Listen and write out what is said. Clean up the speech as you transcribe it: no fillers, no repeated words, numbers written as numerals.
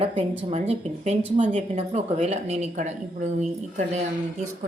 పెంచమని చెప్పింది. పెంచమని చెప్పినప్పుడు ఒకవేళ నేను ఇక్కడ ఇప్పుడు ఇక్కడ తీసుకున్న.